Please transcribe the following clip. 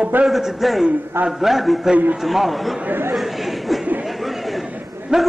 A burger today, I'll gladly pay you tomorrow. Look.